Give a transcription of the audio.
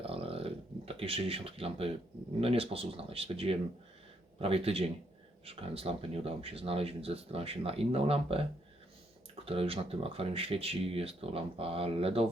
Ale takiej 60 lampy no nie sposób znaleźć. Spędziłem prawie tydzień szukając lampy, nie udało mi się znaleźć, więc zdecydowałem się na inną lampę, która już na tym akwarium świeci. Jest to lampa LEDowa.